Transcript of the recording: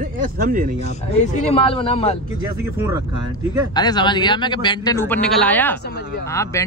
ऐसे समझे नहीं आप। इसके लिए माल बना माल कि जैसे कि फोन रखा है, ठीक है। अरे समझ गया मैं कि बेन 10 ऊपर निकल आया। समझ गया। हाँ।